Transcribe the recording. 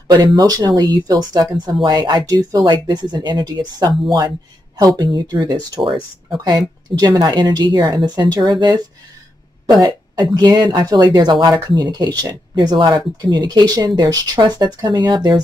But emotionally, you feel stuck in some way. I do feel like this is an energy of someone helping you through this, Taurus, okay? Gemini energy here in the center of this. But again, I feel like there's a lot of communication. There's a lot of communication. There's trust that's coming up.